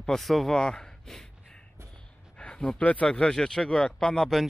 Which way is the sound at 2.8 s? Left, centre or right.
Left.